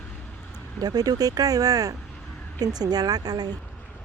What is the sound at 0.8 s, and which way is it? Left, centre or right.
Speech, right.